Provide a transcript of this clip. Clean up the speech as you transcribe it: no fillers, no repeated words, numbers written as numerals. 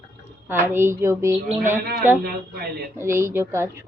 আর এই যে বেগুন একটা, আর এই যে কাজ।